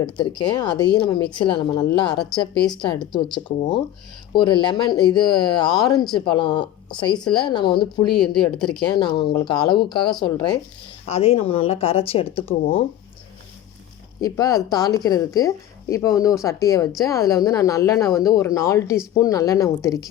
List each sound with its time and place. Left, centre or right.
0.0 s speech: centre
3.2 s speech: centre
7.1 s a woman's voice: centre
7.4 s speech: centre
8.4 s a woman's voice: centre
8.9 s speech: centre
14.2 s speech: centre